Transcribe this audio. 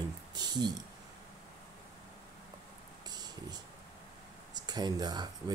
key. Okay, it's kinda